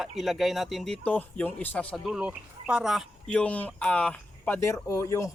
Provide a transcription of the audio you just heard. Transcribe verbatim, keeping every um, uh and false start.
Ilagay natin dito yung isa sa dulo para yung uh, pader o yung